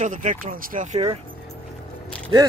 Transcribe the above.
Show the Victron stuff here. This